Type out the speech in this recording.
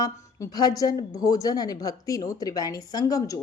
ભજન, ભોજન અને ભક્તિનો ત્રિવેણી સંગમ જોવા.